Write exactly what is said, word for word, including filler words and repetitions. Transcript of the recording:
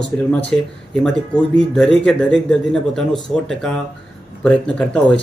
હોસ્પિટલમાં છે. એમાંથી કોઈ બી દરેકે દરેક દર્દીને પોતાનો સો ટકા પ્રયત્ન કરતા હોય છે.